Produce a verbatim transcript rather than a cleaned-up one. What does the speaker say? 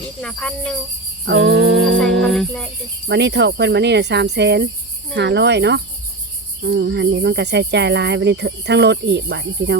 อีกนะพันหนึ่ง โอ้ ใส่ตอนแรกๆดิ วันนี้ถอกเพิ่นวันนี้น่ะสามแสนห้าร้อยเนาะอืมหันนี้มันก็ใช้จ่ายหลายวันนี้ทั้งรถอีกบาทนี้พี่น้อง.